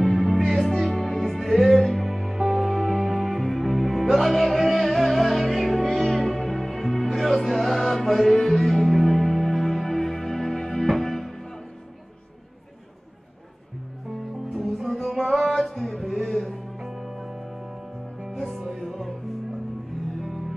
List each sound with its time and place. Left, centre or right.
0.0 s music: centre
14.5 s music: centre
20.2 s music: centre